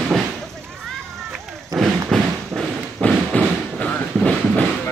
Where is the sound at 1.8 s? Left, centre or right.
Centre.